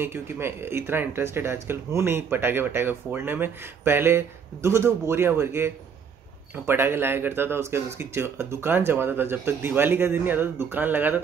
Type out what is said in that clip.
क्योंकि मैं इतना इंटरेस्टेड आजकल हूँ नहीं पटाखे वटाखे फोड़ने में। पहले दो दो बोरियां भर के पटाखे लाया करता था, उसके बाद उसकी दुकान जमाता था। जब तक दिवाली का दिन नहीं आता था दुकान लगाता।